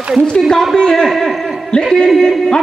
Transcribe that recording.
उसकी कॉपी है, लेकिन।